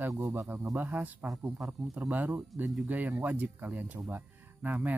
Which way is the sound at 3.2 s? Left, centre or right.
Right.